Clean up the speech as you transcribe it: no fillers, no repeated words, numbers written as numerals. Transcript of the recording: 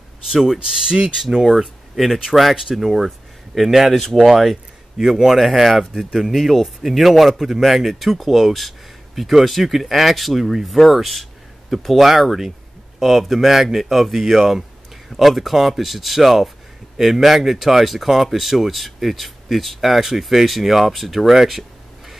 So it seeks north and attracts to north, and that is why you want to have the needle, and you don't want to put the magnet too close, because you can actually reverse the polarity of the magnet of the compass itself and magnetize the compass so it's actually facing the opposite direction.